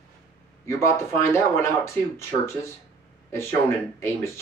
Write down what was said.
You're about to find that one out too, churches, as shown in Amos.